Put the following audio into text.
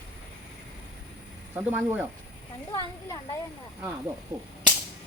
തണ്ട് മാഞ്ഞു പോയോ? കണ്ടു വാങ്ങിട്ടില്ല, ഉണ്ടായി. ആ, അതോ ഓ.